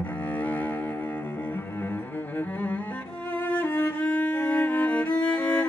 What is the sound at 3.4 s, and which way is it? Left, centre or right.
Music, left.